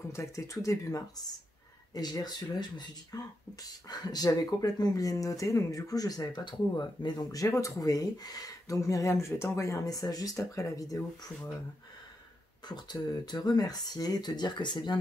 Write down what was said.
Contacté tout début mars et je l'ai reçu là, je me suis dit, oh, oups, j'avais complètement oublié de noter, donc du coup je savais pas trop, mais donc j'ai retrouvé. Donc Myriam, je vais t'envoyer un message juste après la vidéo pour te remercier et te dire que c'est bien.